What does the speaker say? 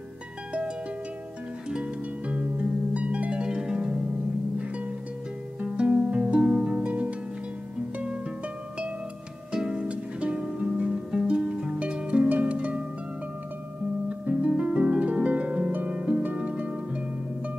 (no speech)